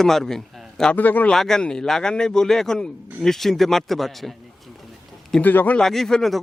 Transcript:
মারবেন। আপনি তো কোনো লাগান নেই, লাগান নেই বলে এখন নিশ্চিন্তে মারতে পারছেন, কিন্তু যখন লাগিয়ে ফেলবেন তখন।